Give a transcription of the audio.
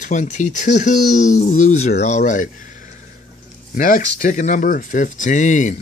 22, loser. All right. Next, ticket number 15.